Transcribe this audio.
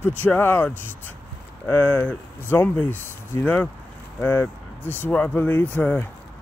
Supercharged zombies, you know. This is what I believe.